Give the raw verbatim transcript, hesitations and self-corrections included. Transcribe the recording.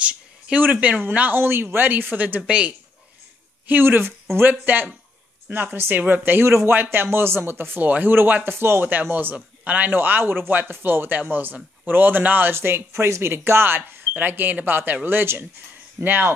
He would have been not only ready for the debate, he would have ripped that, I'm not gonna say ripped that, he would have wiped that Muslim with the floor. He would have wiped the floor with that Muslim. And I know I would have wiped the floor with that Muslim, with all the knowledge, thank, praise be to God, that I gained about that religion. Now,